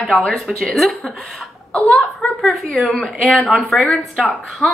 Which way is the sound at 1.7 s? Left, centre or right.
Left.